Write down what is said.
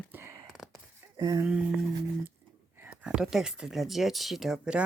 A to teksty dla dzieci, dobra.